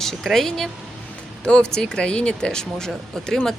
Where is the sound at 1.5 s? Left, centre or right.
Centre.